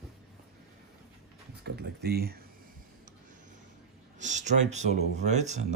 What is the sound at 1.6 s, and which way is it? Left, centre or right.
Speech, right.